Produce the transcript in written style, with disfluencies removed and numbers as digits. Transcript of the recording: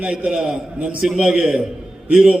ಈ ತರ ನಮ್ಮ ಸಿನಿಮಾಗೆ ಹೀರೋ.